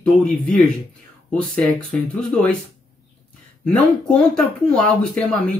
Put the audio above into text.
Touro e Virgem. O sexo entre os dois não conta com algo extremamente